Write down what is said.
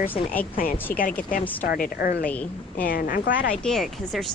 And eggplants, you got to get them started early, and I'm glad I did because they're